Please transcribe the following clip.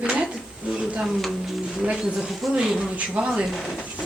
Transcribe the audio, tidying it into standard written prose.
Кабінет, там ледь не захопили його, ночували.